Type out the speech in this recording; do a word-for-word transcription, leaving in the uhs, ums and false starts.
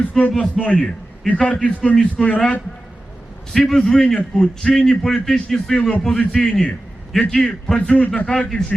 Обласної і Харківської міської рад, всі без винятку чинні політичні сили опозиційні, які працюють на Харківщині.